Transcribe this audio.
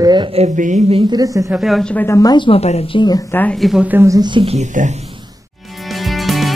É bem, bem interessante. Rafael, a gente vai dar mais uma paradinha, tá? E voltamos em seguida.